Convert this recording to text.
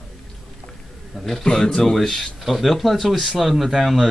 Now the upload's always slower than the download.